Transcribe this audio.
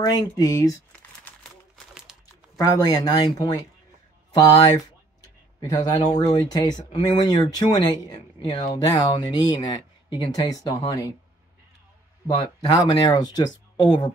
Rank these probably a 9.5 because I don't really taste. I mean, when you're chewing it, you know, down and eating it, you can taste the honey. But the habanero's just over.